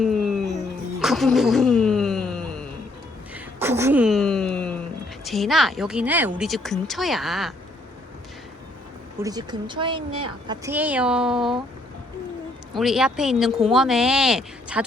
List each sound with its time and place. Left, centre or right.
0.0 s music: centre
3.3 s a sound: centre
5.2 s a woman's voice: centre
9.2 s speech: centre
12.7 s a woman's voice: centre